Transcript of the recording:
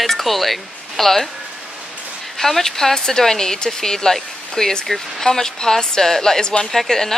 It's calling. Hello? How much pasta do I need to feed, like, Kuya's group? How much pasta? Like, is one packet enough?